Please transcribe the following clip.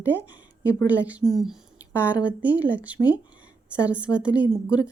ఇప్పుడు లక్ష్మి, పార్వతి, లక్ష్మి, సరస్వతులు ఈ ముగ్గురు.